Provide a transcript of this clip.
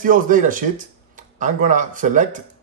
datasheet, I'm gonna select